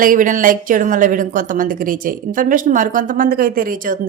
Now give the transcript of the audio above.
అలాగే వీడియోని లైక్ చేయడం వల్ల వీడియో కొంతమందికి రీచ్ అయ్యి ఇన్ఫర్మేషన్ మరికొంతమందికి అయితే రీచ్ అవుతుంది.